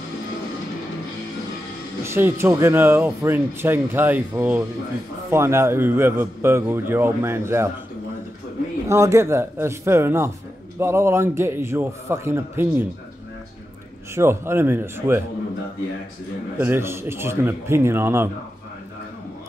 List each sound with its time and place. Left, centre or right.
2.0 s speech: centre
8.8 s speech: centre
14.1 s speech: centre
16.5 s speech: centre